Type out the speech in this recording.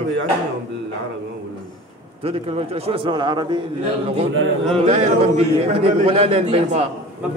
عندهم بالعربي. Tunica شو اسمه بالعربي؟ الغلالة الغمدية، هذيك الغلالة البيضاء.